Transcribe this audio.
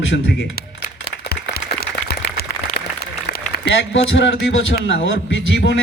থেকে। 1 বছর আর 2 বছর না, ওর জীবনে।